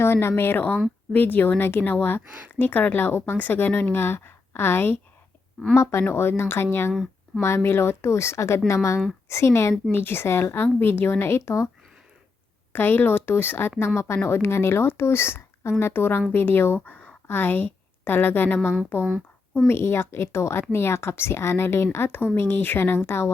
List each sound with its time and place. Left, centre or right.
0.0 s a woman's voice: left
12.7 s a woman's voice: left
19.0 s a sound: centre
19.6 s a woman's voice: left